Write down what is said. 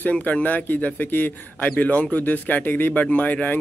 Same करना है कि जैसे कि I belong to this category but my rank।